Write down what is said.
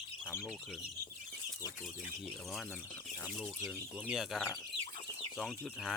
3 โลครึ่ง ตัวเต็มที่ก็ประมาณนั้นนะครับ 3 โลครึ่ง ตัวเมียก็ 2.5